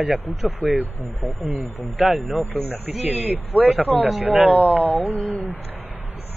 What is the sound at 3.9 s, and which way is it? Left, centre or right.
Speech, centre.